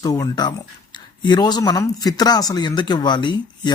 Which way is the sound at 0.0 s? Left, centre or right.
Centre.